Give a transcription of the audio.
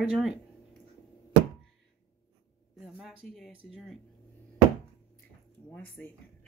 Drink. The amount she has to drink. 1 second.